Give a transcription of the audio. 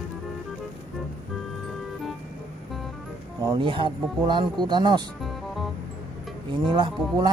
Kau lihat pukulanku, Thanos. Inilah pukulan.